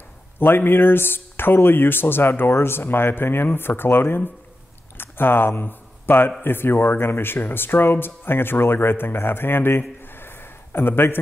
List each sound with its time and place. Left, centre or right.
0.4 s speech: left
4.9 s a sound: left
5.6 s speech: left